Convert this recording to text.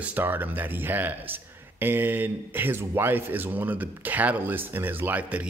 Stardom that he has. And his wife is one of the catalysts in his life that he